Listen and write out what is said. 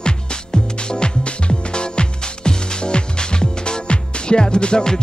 Shout out to the Dr.